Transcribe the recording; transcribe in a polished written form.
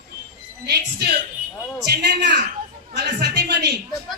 Next Chennanna వాళ్ళ సతీమణి.